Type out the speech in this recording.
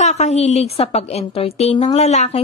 Kakahilig sa pag-entertain ng lalaki.